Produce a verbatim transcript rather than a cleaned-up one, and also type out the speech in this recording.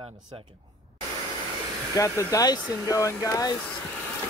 In a second. Got the Dyson going, guys.